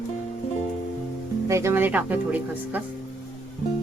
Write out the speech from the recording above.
त्याच्यामध्ये टाकूया थोडी खसखस.